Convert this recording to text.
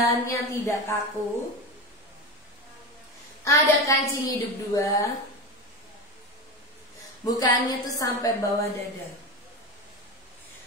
Bahannya tidak kaku. Ada kancing hidup dua. Bukaannya tuh sampai bawah dada.